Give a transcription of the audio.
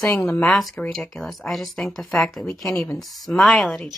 Saying the mask are ridiculous. I just think the fact that we can't even smile at each